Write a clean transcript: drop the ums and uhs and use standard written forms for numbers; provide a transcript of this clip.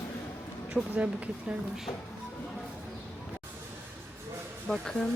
Çok güzel buketler var. Bakın.